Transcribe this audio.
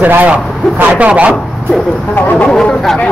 สียดายหรอ ขายต่อบ่